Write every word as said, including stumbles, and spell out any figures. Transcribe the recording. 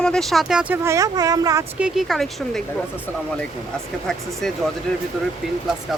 আমাদের সাথে আছে ভাইয়া। ভাইয়া, আমরা আজকে কি কালেকশন দেখব? আসসালামু আলাইকুম। আজকে থাকছে জর্জেটের ভিতরে প্রিন্ট প্লাস।